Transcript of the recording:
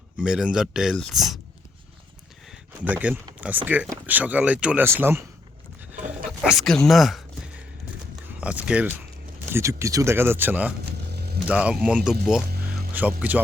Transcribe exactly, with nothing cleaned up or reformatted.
মেরেঞ্জা tales. দেখেন, আজকে সকালে চলে আসলাম। আজকের না, আজকের কিছু কিছু দেখা যাচ্ছে না, যা মন্তব্য সব কিছু।